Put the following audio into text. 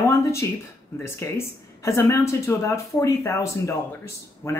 On the cheap, in this case, has amounted to about $40,000 when